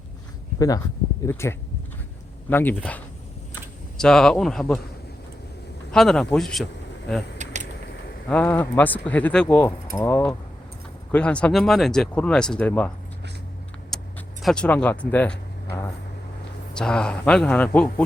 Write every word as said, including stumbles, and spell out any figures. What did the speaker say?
그냥 이렇게 남깁니다. 자, 오늘 한번 하늘 한번 보십시오. 예. 아, 마스크 해제되고, 어, 거의 한 삼 년 만에 이제 코로나에서 이제 막 탈출한 것 같은데, 아, 자, 맑은 하늘 보,